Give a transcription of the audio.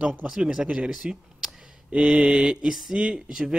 Donc, voici le message que j'ai reçu. Et ici, je vais